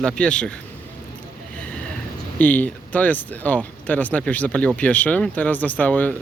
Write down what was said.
Dla pieszych. I to jest, o, teraz najpierw się zapaliło pieszym, teraz zostały